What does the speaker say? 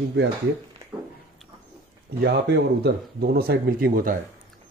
पे आती है, यहाँ पे और उधर दोनों साइड मिल्किंग होता है।